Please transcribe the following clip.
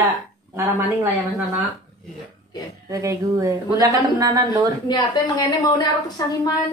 Ngarah maning lah ya, Mas Nana. Iya. Kayak gue. Udah ketemenanan, Lur. Niatnya mengene maune arep kesangi.